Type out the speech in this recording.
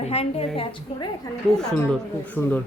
হ্যান্ডের প্যাচ করে এখানে। খুব সুন্দর, খুব সুন্দর।